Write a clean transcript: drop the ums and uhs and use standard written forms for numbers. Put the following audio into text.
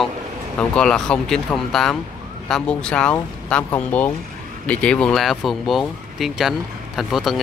Động con là 0908 846 804. Địa chỉ vườn lan ở phường 4, Tiến Chánh, thành phố Tân.